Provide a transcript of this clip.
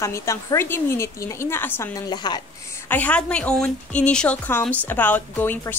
Makamit ang herd immunity na inaasam ng lahat. I had my own initial qualms about going for